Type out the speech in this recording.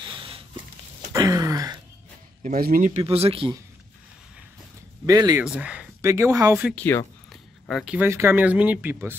Tem mais mini pipas aqui. Beleza. Peguei o Ralph aqui, ó. Aqui vai ficar minhas mini pipas.